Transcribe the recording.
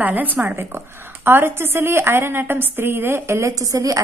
Balance ಮಾಡಬೇಕು. RHS ಅಲ್ಲಿ iron atoms 3 ಇದೆ, LHS ಅಲ್ಲಿ.